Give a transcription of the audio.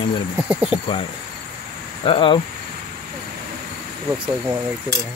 I'm going to keep quiet. Uh-oh. It looks like one right there.